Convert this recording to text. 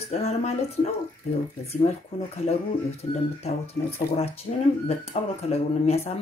ይወስደናል ማለት ነው። ይኸው በዚህ መልኩ ነው color ኡ። ይኸውት እንደምታዩት ነው። ፀጉራችንንም በጣም ነው color ኡን የሚያሳምረው።